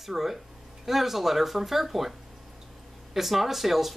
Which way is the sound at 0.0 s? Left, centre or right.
Centre.